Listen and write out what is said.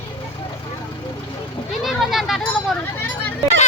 திருநீர் கொஞ்சம் அந்த இடத்துல போடுங்க.